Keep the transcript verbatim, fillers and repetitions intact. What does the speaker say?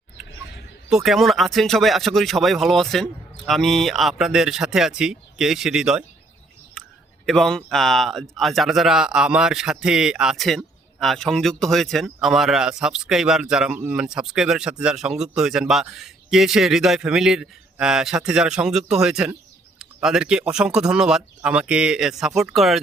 তো কেমন আছেন সবাই? আশা করি সবাই ভালো আছেন। আমি আপনাদের সাথে আছি কে হৃদয়, এবং আহ, যারা যারা আমার সাথে আছেন, আহ, সংযুক্ত হয়েছেন, আমার সাবস্ক্রাইবার যারা, মানে সাবস্ক্রাইবারের সাথে যারা সংযুক্ত হয়েছেন বা কে সে হৃদয় ফ্যামিলির সাথে যারা সংযুক্ত হয়েছেন, তাদেরকে অসংখ্য ধন্যবাদ আমাকে সাপোর্ট করার।